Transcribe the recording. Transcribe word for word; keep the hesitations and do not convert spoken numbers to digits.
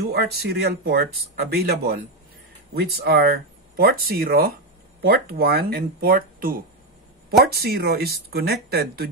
U A R T serial ports available, which are port zero, port one, and port two. Port zero is connected to